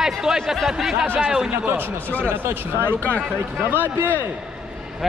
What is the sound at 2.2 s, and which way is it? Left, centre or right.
A man's voice, right.